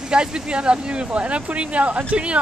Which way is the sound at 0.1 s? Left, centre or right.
Centre.